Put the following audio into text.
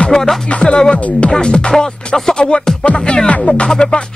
Girl, that you still I want. Cash, cars, that's what I want. But not in the life, I'm coming back.